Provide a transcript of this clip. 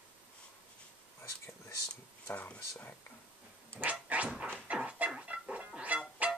Let's get this down a sec.